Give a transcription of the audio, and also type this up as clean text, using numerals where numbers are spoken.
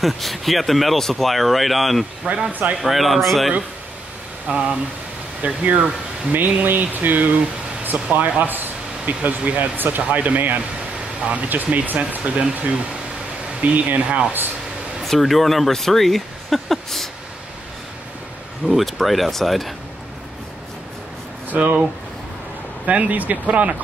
You got the metal supplier right on. Right on site. Right on site. Roof. They're here mainly to supply us because we had such a high demand. It just made sense for them to be in-house. Through door number 3. Ooh, it's bright outside. So then these get put on a